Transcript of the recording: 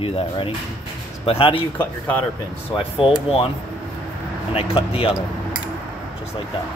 Do that, ready? But how do you cut your cotter pins? So I fold one and I cut the other, just like that.